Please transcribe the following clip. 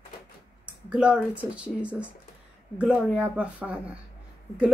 Glory to Jesus. Glory, Abba Father.